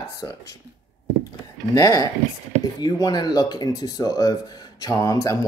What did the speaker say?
Such. Next, if you want to look into sort of charms and